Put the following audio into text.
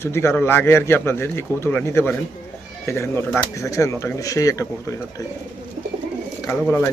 যদি কারো লাগে আর কি আপনাদের এই কবুতরগুলো নিতে পারেন। এই দেখেন নটা ডাকতে দেখছেন, নটা কিন্তু সেই একটা কবুতর, এই নটটা কালো গলা লাইন।